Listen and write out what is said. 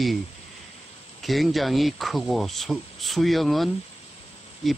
굉장히 크고 수형은 이.